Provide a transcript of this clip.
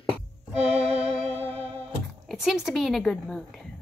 It seems to be in a good mood.